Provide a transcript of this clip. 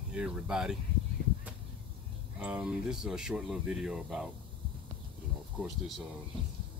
Hey everybody. This is a short little video about, of course, this.